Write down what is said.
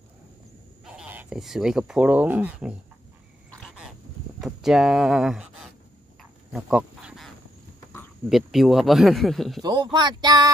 ใส่สวยครับผม นี่ พระจ้า แล้วก็เบ็ดปิวครับ โสภาจ้า